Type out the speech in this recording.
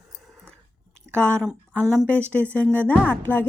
కారం, అల్లం పేస్ట్ వేసాం కదా, అట్లాగే.